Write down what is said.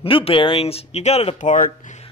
New bearings, you got it apart.